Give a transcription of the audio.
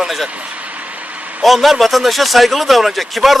Davranacaklar. Onlar vatandaşa saygılı davranacak, kibar.